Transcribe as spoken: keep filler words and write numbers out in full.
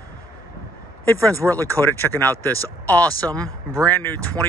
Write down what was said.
Hey friends, we're at Lakota checking out this awesome brand new twenty.